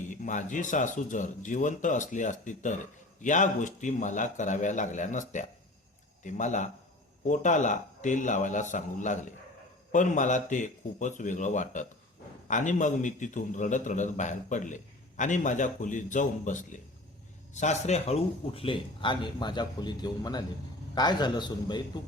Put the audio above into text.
माझी सासू जर जिवंत असली असती तर या गोष्टी मला कराव्या लागल्या नसत्या. ते मला पोटाला तेल लावायला सांगू लागले, पण मला ते खूपच वेगळं वाटत. आणि मग मी तिथून रडत रडत बाहेर पडले आणि माझ्या खोलीत जाऊन बसले. सासरे हळू उठले आणि माझ्या खोलीत येऊन म्हणाले, काय झालं सुनबाई, तू?